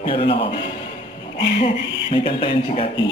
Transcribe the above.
Meron ako. May kanta yan si Kathy.